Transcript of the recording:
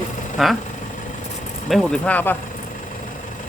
ฮะ ไม่65ป่ะ?